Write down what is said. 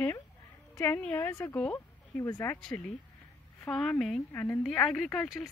Him 10 years ago, he was actually farming and in the agricultural